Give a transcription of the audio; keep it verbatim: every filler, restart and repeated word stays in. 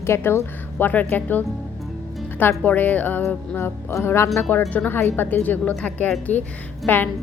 Kettle, water kettle, তারপরে রান্না করার জন্য হাঁড়ি পাতিল যেগুলো থাকে আর কি, প্যান।